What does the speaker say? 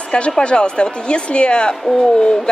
Скажи, пожалуйста, вот если у